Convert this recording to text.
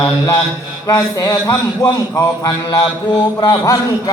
ละกระแสธรรมพวมเข้าขันละผู้ประพันธ์